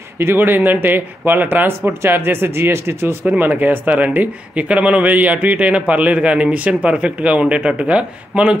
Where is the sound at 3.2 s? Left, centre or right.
Right.